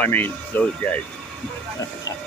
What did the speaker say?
I mean, those guys.